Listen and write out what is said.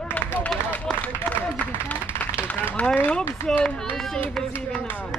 I hope so. We'll see if it's even.